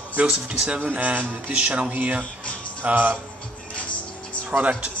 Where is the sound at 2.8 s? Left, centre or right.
Right.